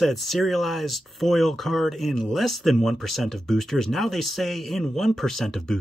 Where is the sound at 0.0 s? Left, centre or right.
Centre.